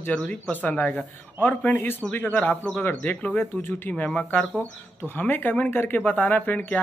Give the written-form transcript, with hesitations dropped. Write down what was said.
जरूरी पसंद आएगा। और फ्रेंड इस मूवी का अगर आप लोग अगर देख लोगे तू झूठी मैं मक्कार को, तो हमें कमेंट करके बताना फ्रेंड क्या।